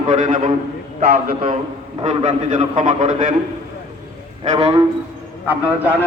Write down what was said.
করেন এবং তার যত ভুল ভ্রান্তি যেন ক্ষমা করে দেন। এবং আপনারা জানেন।